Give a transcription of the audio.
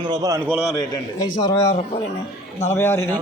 రూపాయలు అనుకూలమైన రేట్ అండి. రైస్ 66 రూపాయలండి, 46 ఇది.